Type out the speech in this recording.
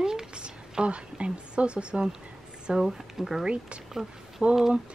Oh, I'm so, so, so, so grateful.